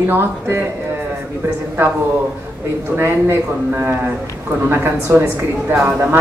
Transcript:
Notte mi presentavo 21enne con una canzone scritta da